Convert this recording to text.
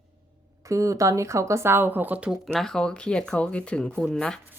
คือตอนนี้เขาก็เศร้าเขาก็ทุกข์นะเขาก็เครียดเขาก็คิดถึงคุณนะ